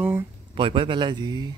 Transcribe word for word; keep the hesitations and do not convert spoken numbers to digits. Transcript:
Bye bye بلدی؟